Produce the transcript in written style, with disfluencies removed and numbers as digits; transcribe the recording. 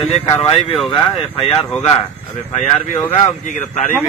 चलिए, कार्रवाई भी होगा, एफआईआर होगा, अब एफआईआर भी होगा, उनकी गिरफ्तारी भी।